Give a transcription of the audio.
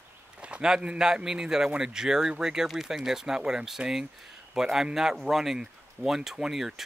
Not meaning that I want to jerry-rig everything, that's not what I'm saying, but I'm not running 120 or